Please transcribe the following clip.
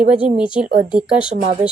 মিছিল ও ধিক্কার সমাবেশ।